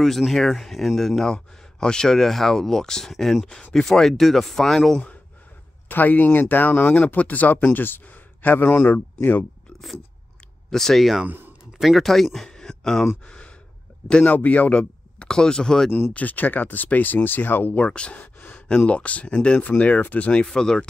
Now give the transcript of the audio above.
In here, and then I'll show you how it looks. And before I do the final tightening it down, I'm going to put this up and just have it on the, you know, let's say finger tight. Then I'll be able to close the hood and just check out the spacing and see how it works and looks. And then from there, if there's any further